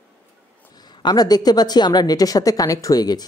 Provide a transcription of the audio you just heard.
আমরা দেখতে পাচ্ছি আমরা নেটের সাথে কানেক্ট হয়ে গেছি।